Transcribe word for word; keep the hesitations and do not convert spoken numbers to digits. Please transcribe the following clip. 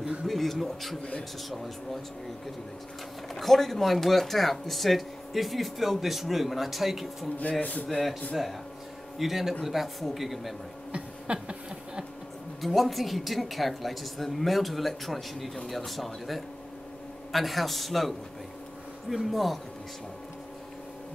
It really is not a trivial exercise writing you're getting these. A colleague of mine worked out, he said, if you filled this room and I take it from there to there to there, you'd end up with about four gig of memory. The one thing he didn't calculate is the amount of electronics you need on the other side of it and how slow it would be. Remarkably slow.